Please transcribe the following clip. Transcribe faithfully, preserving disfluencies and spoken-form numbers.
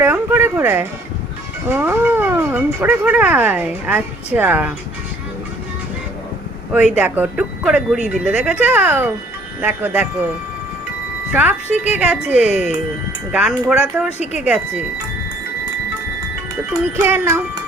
এরম করে ঘোরায়, ও এরম করে ঘোরায়, আচ্ছা। ওই দেখো টুক করে ঘুরিয়ে দিল, দেখেছ? দেখো দেখো, সব শিখে গেছে, গান ঘোরাতেও শিখে গেছে। তো তুমি খেয়ে নাও।